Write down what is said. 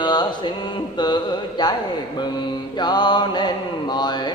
Sinh tử cháy bừng cho nên mọi.